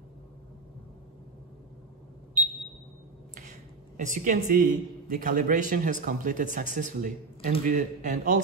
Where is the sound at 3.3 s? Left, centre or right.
Right.